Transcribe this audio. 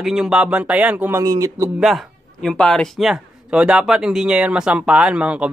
Lagi niyong babantayan kung mangingitlog na yung pares niya. So dapat hindi niya yan masampahan mga.